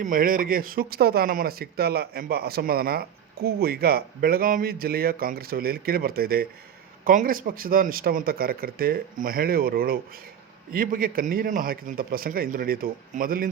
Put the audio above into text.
ಮಹಿಳೆಯರಿಗೆ ಸೂಕ್ತ ಸ್ಥಾನಮಾನ ಸಿಗ್ತಾ ಇಲ್ಲ ಎಂಬ ಅಸಮಾಧಾನ ಕೂಗು ಈಗ ಬೆಳಗಾವಿ ಜಿಲ್ಲೆಯ ಕಾಂಗ್ರೆಸ್ ವಲಯದಲ್ಲಿ ಕೇಳಿಬರ್ತಾ ಇದೆ. ಕಾಂಗ್ರೆಸ್ ಪಕ್ಷದ ನಿಷ್ಠಾವಂತ ಕಾರ್ಯಕರ್ತೆ ಮಹಿಳೆಯೋರ್ವಳು ಈ ಬಗ್ಗೆ ಕಣ್ಣೀರನ್ನು ಹಾಕಿದಂಥ ಪ್ರಸಂಗ ಇಂದು ನಡೆಯಿತು. ಮೊದಲಿನ.